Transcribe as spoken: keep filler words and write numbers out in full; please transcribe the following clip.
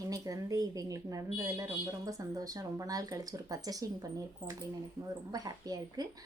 இன்றைக்கி வந்து இது எங்களுக்கு நடந்ததில் ரொம்ப ரொம்ப சந்தோஷம். ரொம்ப நாள் கழிச்சு ஒரு பர்ச்சேசிங் பண்ணியிருக்கோம் அப்படின்னு நினைக்கும் போது ரொம்ப ஹாப்பியாக இருக்குது.